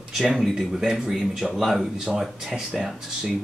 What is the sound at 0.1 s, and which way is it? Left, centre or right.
Speech, centre.